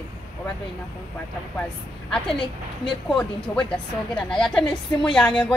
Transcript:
Obadde olina kunkwata bukwasi ate ne code nti obwedda soogera naye, ate n'essimu yange.